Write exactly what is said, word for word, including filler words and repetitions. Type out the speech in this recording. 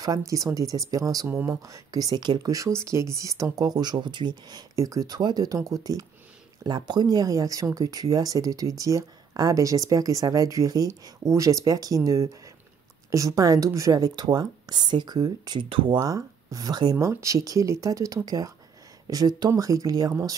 Femmes qui sont désespérées en ce moment, que c'est quelque chose qui existe encore aujourd'hui et que toi, de ton côté, la première réaction que tu as, c'est de te dire « Ah ben j'espère que ça va durer » ou « J'espère qu'il ne joue pas un double jeu avec toi ». C'est que tu dois vraiment checker l'état de ton cœur. Je tombe régulièrement